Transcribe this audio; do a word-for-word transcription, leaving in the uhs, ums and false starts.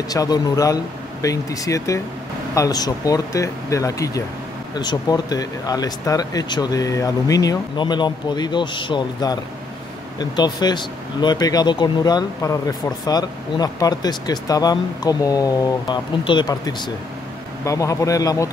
Echado Nural veintisiete al soporte de la quilla. El soporte, al estar hecho de aluminio, no me lo han podido soldar. Entonces lo he pegado con Nural para reforzar unas partes que estaban como a punto de partirse. Vamos a poner la moto.